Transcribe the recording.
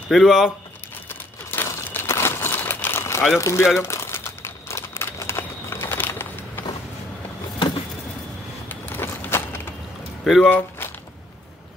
पेलू आओ, आ जाओ, तुम भी आ जाओ। पेलू आओ।